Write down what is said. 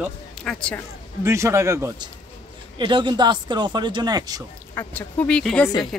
আচ্ছা, 200 টাকা গজ। এটাও কিন্তু আজকের অফারের জন্য 100। আচ্ছা, খুবই ঠিক আছে।